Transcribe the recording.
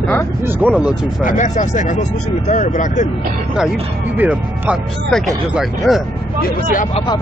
Huh? You just going a little too fast. I maxed out second. I was supposed to switch in the third, but I couldn't. Nah, you be a pop second, just like, huh. Yeah, but see, I pop.